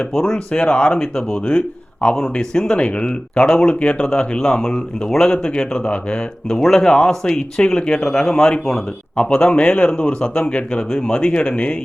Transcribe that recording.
பொருள் சேர ஆரம்பித்த போது அவனுடைய சிந்தனைகள் கடவுளுக்கு ஏற்றதாக இல்லாமல் இந்த உலகத்துக்கு ஏற்றதாக, இந்த உலக ஆசை இச்சைகளுக்கு ஏற்றதாக மாறி போனது. அப்பதான் மேல இருந்து ஒரு சத்தம் கேட்கிறது, மதிகேடனே,